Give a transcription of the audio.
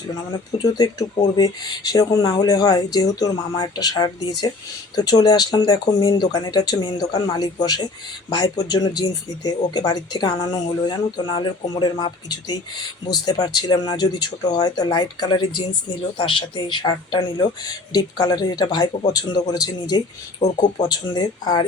না, মানে পুজোতে একটু পরবে সেরকম না হলে হয়। যেহেতু ওর মামা একটা শার্ট দিয়েছে। তো চলে আসলাম দেখো মেন দোকান, এটা হচ্ছে মেন দোকান, মালিক বসে। ভাইপোর জন্য জিন্স নিতে, ওকে বাড়ির থেকে আনানো হলো জানো তো, নাহলে কোমরের মাপ কিছুতেই বুঝতে পারছিলাম না, যদি ছোট হয়। তো লাইট কালারের জিন্স নিল, তার সাথে এই শার্টটা নিল ডিপ কালারের, এটা ভাইপো পছন্দ করেছে নিজেই, ওর খুব পছন্দের। আর।